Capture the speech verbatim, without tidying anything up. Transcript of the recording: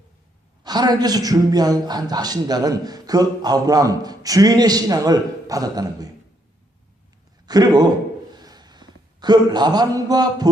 하나님께서 준비하신다는 그 아브라함 주인의 신앙을 받았다는 거예요. 그리고 그 라반과.